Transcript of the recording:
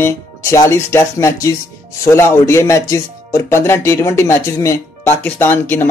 46 test matches, 16 ODI matches और 15 T20 matches में पाकिस्तान की।